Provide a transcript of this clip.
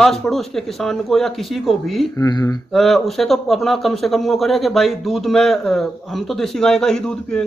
आस पड़ोस के किसान को या किसी को भी उसे तो अपना कम से कम वो करे कि भाई दूध में हम तो देसी गाय का ही दूध पिएंगे।